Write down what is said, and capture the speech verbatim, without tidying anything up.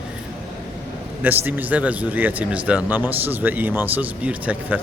Neslimizde ve zürriyetimizde namazsız ve imansız bir tek fert.